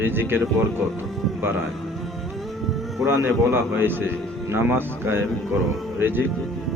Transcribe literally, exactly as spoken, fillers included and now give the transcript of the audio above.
রিজিকের বরকত বাড়ায়। কোরআনে বলা হয়েছে, নামাজ কায়েম করো, রিজিক।